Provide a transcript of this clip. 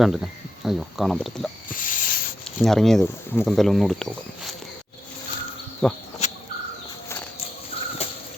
കണ്ടില്ലേ? അയ്യോ, കാണാൻ പറ്റത്തില്ല, ഇനി ഇറങ്ങിയതേ ഉള്ളൂ. നമുക്കെന്തായാലും ഒന്നുകൂടി ഇട്ട് നോക്കാം. വാ.